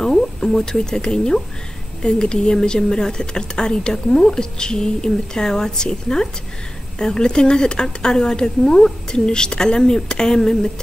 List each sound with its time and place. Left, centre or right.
0.4 s speech: left